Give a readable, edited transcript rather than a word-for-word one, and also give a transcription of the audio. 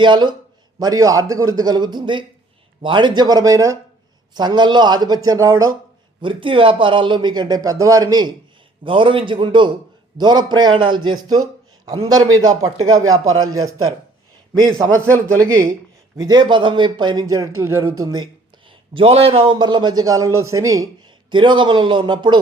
మరియు ఆర్థిక వృద్ధి కలుగుతుంది. వాణిజ్యపరమైన సంఘంలో ఆధిపత్యం రావడం, వృత్తి వ్యాపారాల్లో మీకంటే పెద్దవారిని గౌరవించుకుంటూ దూర ప్రయాణాలు చేస్తూ అందరి మీద పట్టుగా వ్యాపారాలు చేస్తారు. మీ సమస్యలు తొలగి విజయపథం వైపు పయనించేటట్లు జరుగుతుంది. జూలై నవంబర్ల మధ్య కాలంలో శని తిరోగమనంలో ఉన్నప్పుడు.